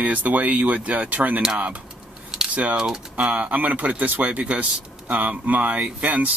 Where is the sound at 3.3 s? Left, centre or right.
Right.